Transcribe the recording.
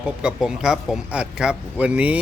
พบกับผมครับ ผมอัดครับ วันนี้